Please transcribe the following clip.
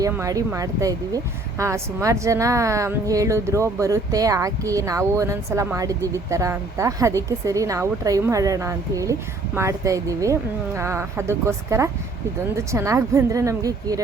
ಮಾಡಿ ಮಾಡ್ತಾಯಿದ್ದೀವಿ. ಸುಮಾರು ಜನ ಹೇಳಿದ್ರು ಬರುತ್ತೆ ಹಾಕಿ, ನಾವು ಒಂದೊಂದು ಸಲ ಮಾಡಿದ್ದೀವಿ ಈ ಥರ ಅಂತ. ಅದಕ್ಕೆ ಸರಿ ನಾವು ಟ್ರೈ ಮಾಡೋಣ ಅಂತ ಹೇಳಿ ಮಾಡ್ತಾಯಿದ್ದೀವಿ. ಅದಕ್ಕೋಸ್ಕರ ಇದೊಂದು ಚೆನ್ನಾಗಿ ಬಂದರೆ ನಮಗೆ ಕೀರೆ.